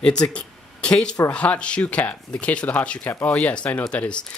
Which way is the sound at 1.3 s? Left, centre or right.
Centre.